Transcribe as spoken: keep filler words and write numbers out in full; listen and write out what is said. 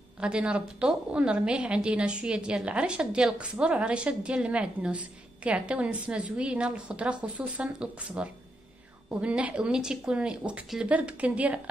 غادي نربطو ونرميه. عندي هنا شوية ديال العريشات ديال القزبر وعريشات ديال المعدنوس، كيعطيو النسمه زوينة للخضره خصوصا القزبر. وبالنح... ومني تيكون وقت البرد كندير.